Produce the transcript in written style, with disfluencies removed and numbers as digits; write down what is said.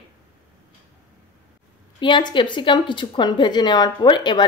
পেঁয়াজ ক্যাপসিকাম কিছুক্ষণ ভেজে নেওয়ার পর এবার